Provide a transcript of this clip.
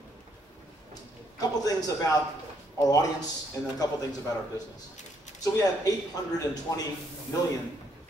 A couple things about our audience and then a couple things about our business. So we have 820 million